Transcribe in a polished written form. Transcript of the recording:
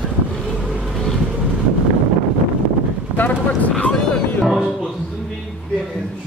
O cara que vai conseguir sair dali, ó. Beleza.